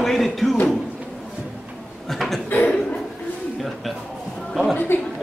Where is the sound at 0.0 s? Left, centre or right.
Centre.